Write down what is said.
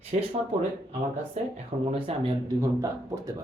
শেষ হওয়ার পরে আমার কাছে এখন মনে হয়েছে আমি আর 2 ঘন্টা পড়তে পারবো।